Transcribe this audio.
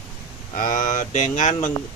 Dengan